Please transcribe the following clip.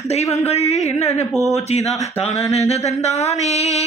தெய்வங்கள் என்னன்னு போச்சுதான் தானனுங்க தந்தானே.